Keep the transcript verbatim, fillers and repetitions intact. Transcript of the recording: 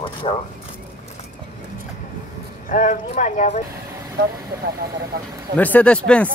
Мерседес Бенз.